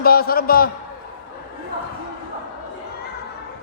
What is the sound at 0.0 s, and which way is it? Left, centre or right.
Speech, left.